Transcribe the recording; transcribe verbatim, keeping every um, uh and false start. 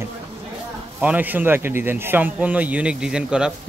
অনেক সুন্দর একটা ডিজাইন, সম্পূর্ণ ইউনিক ডিজাইন করা।